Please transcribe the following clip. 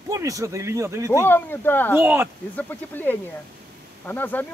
Помнишь это или нет? Или Помню, да. Вот! Из-за потепления. Она замерзла.